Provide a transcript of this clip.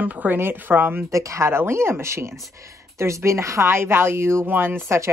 Printed from the Catalina machines. There's been high value ones such